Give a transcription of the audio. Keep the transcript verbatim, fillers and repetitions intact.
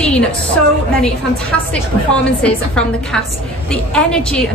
Seen so many fantastic performances from the cast. The energy.